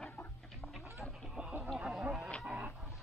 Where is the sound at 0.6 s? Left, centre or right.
Centre.